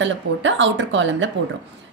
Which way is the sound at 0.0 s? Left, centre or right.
Right.